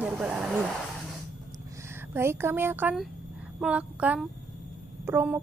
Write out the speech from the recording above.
Ya Rabbal alamin. Baik, kami akan melakukan promo.